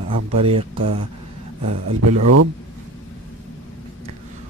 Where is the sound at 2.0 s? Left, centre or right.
Right.